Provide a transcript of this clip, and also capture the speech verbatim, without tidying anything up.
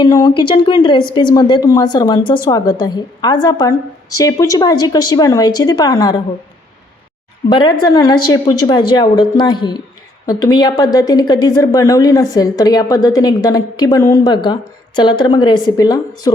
No kitchen queen रेसिपीजमध्ये तुम्हा सर्वांचं स्वागत आहे. आज आपण शेपूची भाजी कशी बनवायची ते पाहणार आहोत. बऱ्याच जणांना शेपूची भाजी आवडत नाही. तुम्ही या पद्धतीने कधी जर बनवली नसेल तर या पद्धतीने एकदा नक्की बनवून बघा. चला तर मग रेसिपीला सुरू.